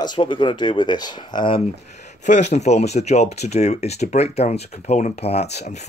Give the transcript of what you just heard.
That's what we're going to do with this. First and foremost, the job to do is to break down into component parts and